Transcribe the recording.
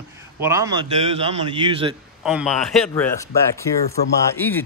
What I'm gonna do is I'm gonna use it on my headrest back here for my Easy.